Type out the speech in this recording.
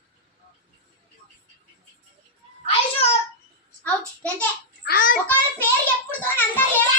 ఆయుష్ out. అంతే. ఒకళ్ళ పేరు ఎప్పుడు అందరు.